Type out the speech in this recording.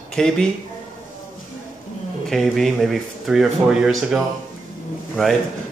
KB? KB, maybe 3 or 4 years ago, right?